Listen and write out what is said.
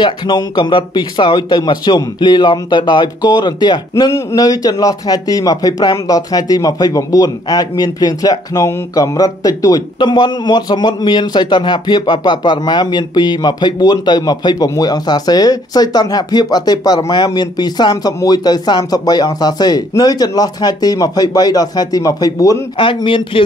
ក់ក្នុងកម្រិតពីខ្សោយទៅមធ្យម លាយឡំទៅដោយផ្គររន្ទះ និងនៅចន្លោះថ្ងៃទី25ដល់ថ្ងៃទី29 អាចមានភ្លៀងធ្លាក់ក្នុងកម្រិតតិចតួច។ តំបន់មាត់សមុទ្រមានសីតុណ្ហភាពអប្បបរមាមានពី24ទៅ26អង្សាសេ សីតុណ្ហភាពអតិបរមាមានពី31ទៅ33អង្សាសេ។ នៅចន្លោះថ្ងៃទី23ដល់ថ្ងៃទី24 អាចមានភ្លៀង